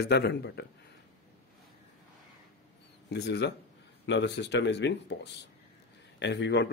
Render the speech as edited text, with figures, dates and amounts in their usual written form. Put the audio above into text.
The run button. This is the, now the system has been paused. And if you want